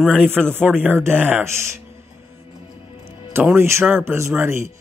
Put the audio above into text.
Ready for the 40-yard dash. Tony Sharp is ready.